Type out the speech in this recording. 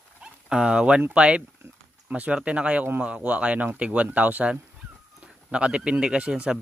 1.5. Maswerte na kayo kung makakuha kayo ng tig 1,000. Nakadepende kasi yan sa